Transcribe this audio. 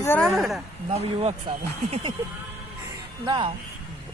इधर आना बेटा। नवयुवक सब ना।